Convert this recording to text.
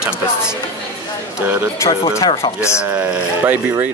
Tempests. Triforteratops. Yay. Baby Reader.